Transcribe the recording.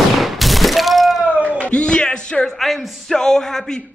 Whoa! Yes, sharers, I am so happy.